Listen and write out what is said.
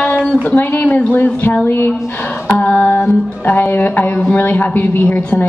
Friends, my name is Liz Kelly. I'm really happy to be here tonight.